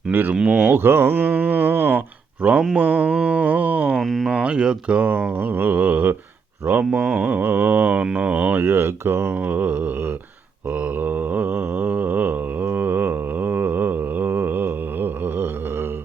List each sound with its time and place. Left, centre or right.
0.1 s speech: right
0.3 s speech: centre
0.7 s speech: right
2.7 s mantra: right
4.0 s speech: centre
4.3 s mantra: centre
8.0 s mantra: centre
8.6 s speech: right
10.7 s mantra: right